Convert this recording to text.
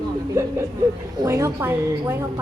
อวยเข้าไปอวยเข้าไป